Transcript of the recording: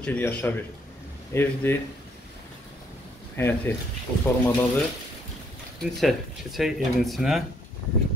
Gir yaşa bir evdir. Həyəti bu formadadır. İndi isə keçək evin içinə.